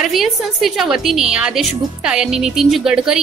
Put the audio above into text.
RVS संस्थेच्या वतीने आदेश गुप्ता यांनी नितीनजी गडकरी.